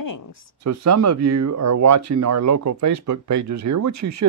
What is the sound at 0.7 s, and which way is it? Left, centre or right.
Speech, right.